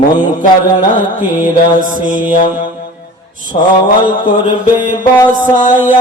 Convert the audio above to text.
মুনকার নাকির আসিয়া সওয়াল করবে বসায়া।